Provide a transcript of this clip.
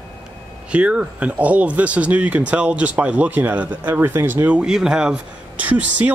Here, and all of this is new. You can tell just by looking at it that everything's new. We even have two ceiling